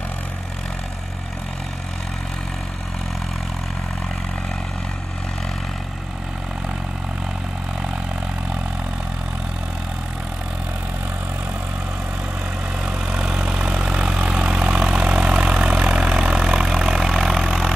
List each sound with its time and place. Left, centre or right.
13.0 s vehicle: centre